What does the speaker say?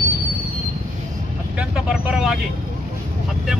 ಅತ್ಯಂತ ಬರ್ಬರವಾಗಿ ಹತ್ಯೆ.